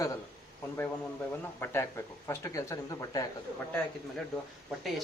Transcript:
One by one, one by one ಬಟ್ಟೆ ಹಾಕಬೇಕು. First ಕೆಲಸ ನಿಮ್ಮದು ಬಟ್ಟೆ ಹಾಕೋದು. ಬಟ್ಟೆ ಹಾಕಿದ್ಮೇಲೆ ಬಟ್ಟೆ.